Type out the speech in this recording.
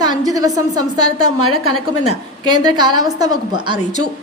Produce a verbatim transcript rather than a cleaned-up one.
അഞ്ചു ദിവസം സംസ്ഥാനത്ത് മഴ കനക്കുമെന്ന് കേന്ദ്ര കാലാവസ്ഥാ വകുപ്പ് അറിയിച്ചു.